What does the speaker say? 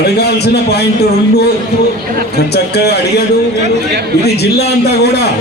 అడగాల్సిన పాయింట్ రెండు చక్కగా అడిగాడు. ఇది జిల్లా అంతా కూడా.